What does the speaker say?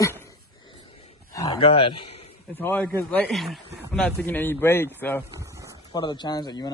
Go ahead. It's hard because like I'm not taking any breaks, so part of the challenge that you.